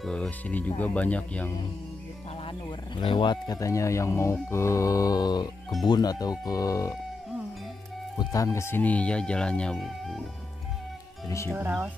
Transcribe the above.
Ke sini juga banyak yang lewat katanya, yang mau ke kebun atau ke hutan ke sini ya jalannya, Bu. Jadi sih.